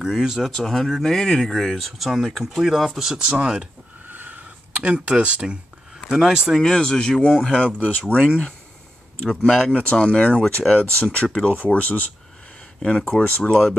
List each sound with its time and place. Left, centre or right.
0.0 s speech: centre
0.6 s speech: centre
4.1 s a sound: right
6.0 s speech: centre
6.5 s speech: centre
7.8 s speech: left
8.2 s speech: centre
9.8 s speech: left
12.8 s speech: left